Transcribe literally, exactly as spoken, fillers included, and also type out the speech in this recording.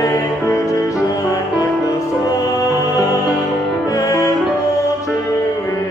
Make you to shine like the sun, and hold you.